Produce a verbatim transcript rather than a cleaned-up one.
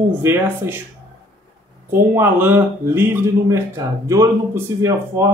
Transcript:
Conversas com o Allan livre no mercado. De olho no possível reforço.